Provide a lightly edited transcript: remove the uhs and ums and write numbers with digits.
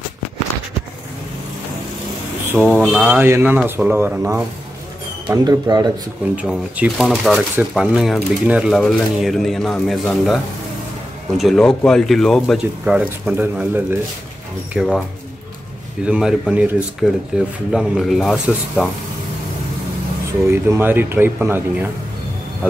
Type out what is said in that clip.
So நான் என்ன சொல்ல வரேன்னா, பண்ணுற ப்ராடக்ட்ஸு கொஞ்சம் சீப்பான ப்ராடக்ட்ஸே பண்ணுங்கள். பிகினர் லெவலில் நீங்கள் இருந்தீங்கன்னா அமேசானில் கொஞ்சம் low quality low budget products பண்ணுறது நல்லது. ஓகேவா? இது மாதிரி பண்ணி ரிஸ்க் எடுத்து ஃபுல்லாக நம்மளுக்கு லாஸஸ் தான். ஸோ இது மாதிரி ட்ரை பண்ணாதீங்க.